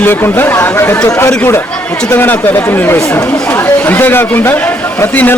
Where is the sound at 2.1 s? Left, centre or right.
Left.